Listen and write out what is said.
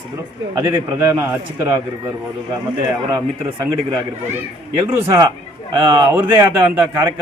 ಅದೇ ರೀತಿ ಪ್ರಧಾನ ಅರ್ಚಕರಾಗಿರ್ಬೋದು ಮತ್ತು ಅವರ ಮಿತ್ರ ಸಂಗಡಿಗರಾಗಿರ್ಬೋದು, ಎಲ್ಲರೂ ಸಹ ಅವ್ರದ್ದೇ ಆದ ಅಂಥ ಕಾರ್ಯಕ್ರಮ.